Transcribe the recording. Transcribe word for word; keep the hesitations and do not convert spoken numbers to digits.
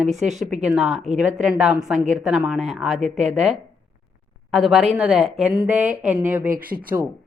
വിശേഷിപ്പിക്കുന്ന ഇരുപത്തിരണ്ടാം സങ്കീർത്തനമാണ് ആദ്യത്തേത്. അത് പറയുന്നത്, എന്തേ എന്നെ ഉപേക്ഷിച്ചു?